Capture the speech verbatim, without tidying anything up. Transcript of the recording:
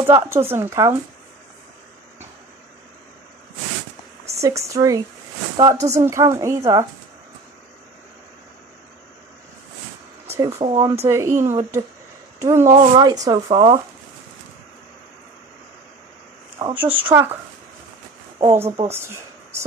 That doesn't count. Six three. That doesn't count either. Two four one thirteen. We're do doing all right so far. I'll just track all the bus.